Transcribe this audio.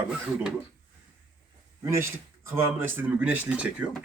Pardon, şurada olur. Güneşlik kıvamına istediğim güneşliği çekiyor.